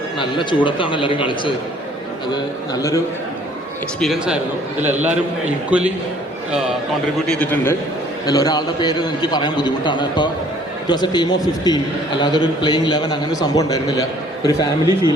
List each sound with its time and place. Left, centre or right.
0.2 s a man's voice: centre
4.0 s a man's voice: centre
7.3 s a man's voice: centre